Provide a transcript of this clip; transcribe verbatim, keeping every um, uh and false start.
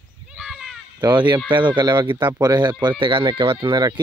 Todos cien pesos que le va a quitar por, ese, por este gane que va a tener aquí.